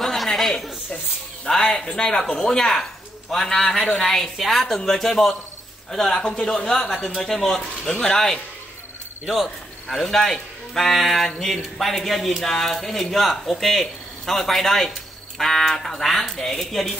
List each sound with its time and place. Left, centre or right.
0.0 s a sound: centre
1.4 s speech: centre
6.1 s speech: left
7.8 s speech: centre
9.8 s speech: centre